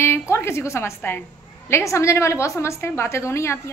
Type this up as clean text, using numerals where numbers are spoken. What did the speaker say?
कौन किसी को समझता है, लेकिन समझने वाले बहुत समझते हैं, बातें दोनों ही आती हैं।